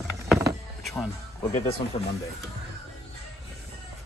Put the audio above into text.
Which one? We'll get this one for Monday.